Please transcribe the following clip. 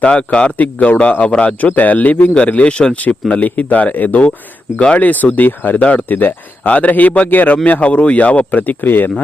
ಕಾರ್ತಿಕ್ ಗೌಡ ಅವರ ಜೊತೆ living relationship ನಲ್ಲಿ ಇದ್ದಾರೆ ಎಂದು ಗಾಳಿ ಸುದ್ದಿ ಹರಿದಾಡುತ್ತಿದೆ. ಆದರೆ ಈ ಬಗ್ಗೆ ರಮ್ಯಾ ಅವರು ಯಾವ ಪ್ರತಿಕ್ರಿಯೆಯನ್ನ